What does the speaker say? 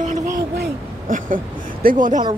The wrong way. They going down the